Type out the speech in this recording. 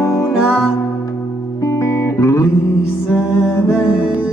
Když se